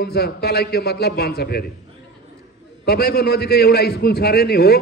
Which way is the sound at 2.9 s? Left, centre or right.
Left.